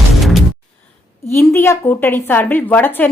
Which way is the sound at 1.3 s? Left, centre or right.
Left.